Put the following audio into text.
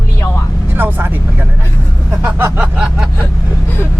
เรียวๆอ่ะ ที่เราซาดิสเหมือนกันนะเนี่ย